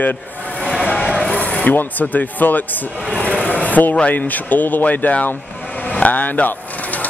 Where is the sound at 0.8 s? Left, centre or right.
Left.